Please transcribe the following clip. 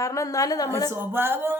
കാരണം എന്നാലും നമ്മൾ സ്വഭാവം.